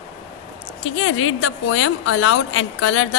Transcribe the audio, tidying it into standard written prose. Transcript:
ठीक है, read the poem aloud and colour the